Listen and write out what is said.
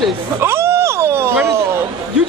Ooh! You